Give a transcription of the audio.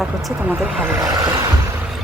করছি তোমাদের ভালো লাগবে।